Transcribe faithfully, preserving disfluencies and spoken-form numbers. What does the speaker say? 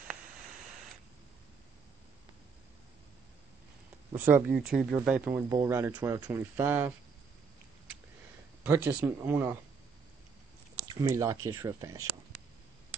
What's up, YouTube? You're vaping with Bull Rider twelve twenty-five. Put this, I wanna, let me lock this real fast, y'all.